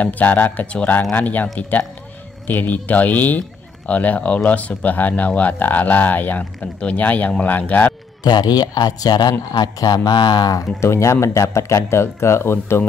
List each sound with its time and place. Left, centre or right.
0.0 s speech: left
8.2 s a man's voice: left
10.8 s speech: left